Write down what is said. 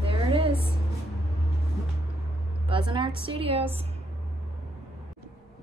There it is. Buzzin Art Studios.